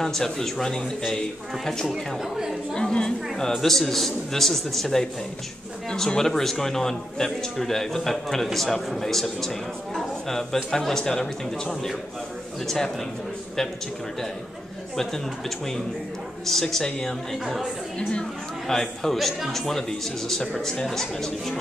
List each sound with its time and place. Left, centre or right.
0.0 s a man's voice: centre
2.2 s a woman's voice: centre
2.7 s a man's voice: centre
16.4 s a man's voice: centre
18.7 s a man's voice: centre